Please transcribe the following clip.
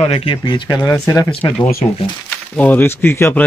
और एक ये पीच कलर है। सिर्फ इसमें दो सूट हैं। और इसकी क्या प्राइस?